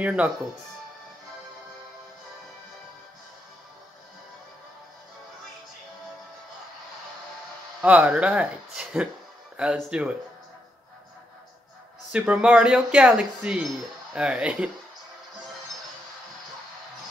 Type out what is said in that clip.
Your Knuckles. Alright. Let's do it. Super Mario Galaxy! Alright.